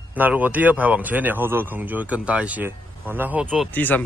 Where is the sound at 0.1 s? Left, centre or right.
Centre.